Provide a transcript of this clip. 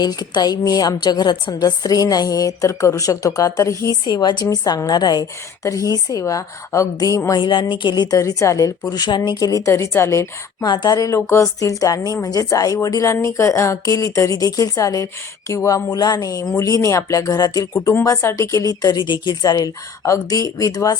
की ताई, मी आमच्या घरात समजा स्त्री नाही तर करू शकतो का? तर ही सेवा जी मी सांगणार आहे, तर ही सेवा अगदी महिलांनी केली तरी चालेल, पुरुषांनी केली तरी चालेल, म्हातारे लोक असतील त्यांनी म्हणजेच आई वडिलांनी केली तरी देखील चालेल किंवा मुलाने मुलीने आपल्या घरातील कुटुंबासाठी केली तरी देखील चालेल. अगदी विधवा.